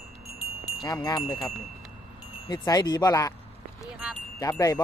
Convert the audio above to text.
งามๆ เลยครับนี่ นิสัยดีบ่ละ ดีครับ จับได้บ่